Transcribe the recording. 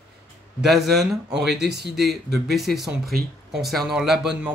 DAZN aurait décidé de baisser son prix concernant l'abonnement.